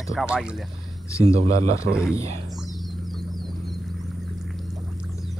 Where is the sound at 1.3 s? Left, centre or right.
Right.